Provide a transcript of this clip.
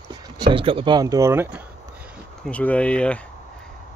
So it's got the barn door on it. Comes with a